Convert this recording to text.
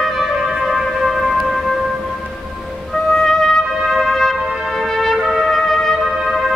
(no speech)